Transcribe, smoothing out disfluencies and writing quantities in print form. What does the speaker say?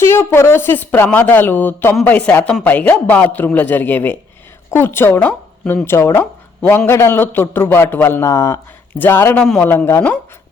Osteoporosis ప్రమాదాలు 90% పైగా బాత్రూంలో జరిగేవే. కూర్చోవడం, నుంచోవడం, వంగడంలో తొట్టుబాటు వలన, జారడం మూలంగాను.